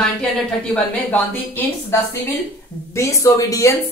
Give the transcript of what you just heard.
1931 में Gandhi ends the civil disobedience.